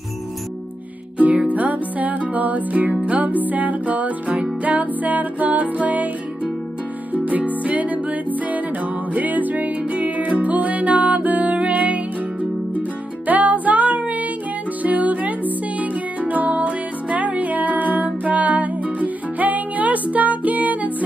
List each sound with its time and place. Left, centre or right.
1.1 s music: right
7.1 s music: right
13.3 s music: right